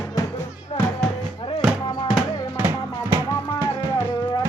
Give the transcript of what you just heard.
Krishna Hare Hare. Hare Mama Hare Mama Mama Mama Hare Hare.